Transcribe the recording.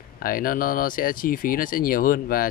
Đấy, nó sẽ chi phí nó sẽ nhiều hơn. Và.